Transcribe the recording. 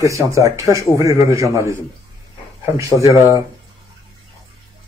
Question تاعك كيفاش ouvrir le régionalisme؟ فهمت؟ C'est-à-dire.